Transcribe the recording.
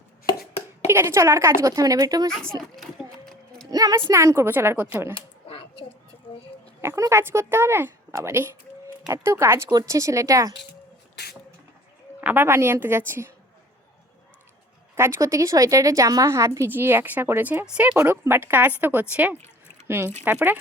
ঠিক আছে, চলো, আর কাজ করতে হবে না। এবার একটু না, আমার স্নান করবো, চলো, আর করতে হবে না। এখনও কাজ করতে হবে? বাবারে, এত কাজ করছে ছেলেটা। আবার পানি আনতে যাচ্ছে। কাজ করতে গিয়ে সোয়েটারের জামা হাত ভিজিয়ে একসা করেছে। সে করুক, বাট কাজ তো করছে। তারপরে।